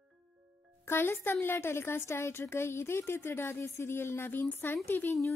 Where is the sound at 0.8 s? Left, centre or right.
Left.